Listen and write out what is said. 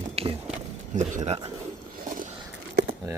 Keyin. Hindi sira.